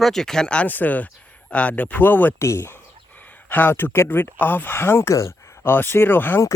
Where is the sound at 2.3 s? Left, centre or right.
Left.